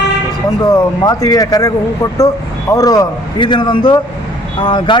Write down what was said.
ಒಂದು ಮಾತಿಗೆ ಕರೆಗೂ ಕೊಟ್ಟು ಅವರು ಈ ದಿನದಂದು ಗಾಡಿ.